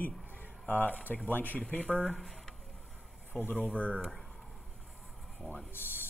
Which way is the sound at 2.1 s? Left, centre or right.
Centre.